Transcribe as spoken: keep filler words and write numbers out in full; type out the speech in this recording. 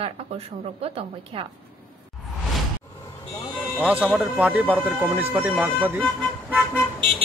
Akor songrokbo tongbaikha. আজ আমাদের party ভারতের কমিউনিস্ট পার্টি মার্ক্সবাদী।